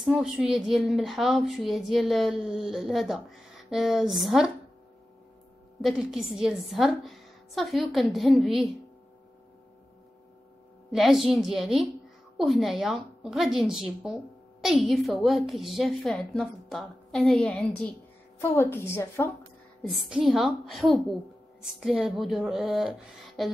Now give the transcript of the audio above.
بشوية ديال الملحة، بشوية ديال هذا الزهر، داك الكيس ديال الزهر صافي، وكندهن به العجين ديالي. وهنايا غادي نجيبو اي فواكه جافة عندنا في الدار. انايا عندي فواكه جافة، زدت ليها حبوب، زدت ليها بذور.